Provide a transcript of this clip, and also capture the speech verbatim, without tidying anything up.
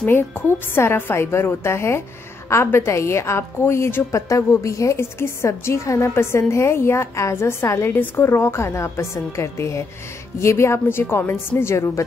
में खूब सारा फाइबर होता है। आप बताइए, आपको ये जो पत्ता गोभी है इसकी सब्जी खाना पसंद है या as a salad इसको रॉ खाना आप पसंद करते हैं? ये भी आप मुझे कमेंट्स में ज़रूर बताइए।